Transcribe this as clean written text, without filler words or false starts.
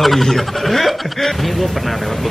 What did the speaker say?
Oh iya. Ini gue pernah lewat.